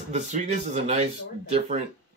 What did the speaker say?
The sweetness is a nice, different